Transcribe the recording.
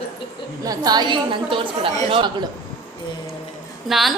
ನನ್ನ ತಾಯಿ, ನಂಗೆ ತೋರಿಸ್ಬೇಡ ಮಗಳು. ನಾನು.